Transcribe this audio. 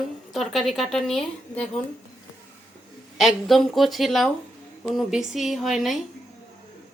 তরকারি কাটা নিয়ে দেখুন, একদম কচি লাউ, কোনো বেশি হয় নাই।